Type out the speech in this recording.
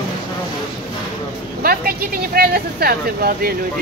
У вас какие-то неправильные ассоциации, молодые люди.